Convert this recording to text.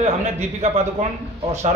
हमने दीपिका पादुकोण और शाहरुख।